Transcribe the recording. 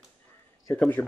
Here comes your